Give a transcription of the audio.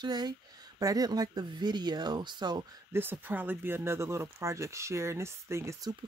Yesterday, but I didn't like the video, so this will probably be another little project share. And this thing is super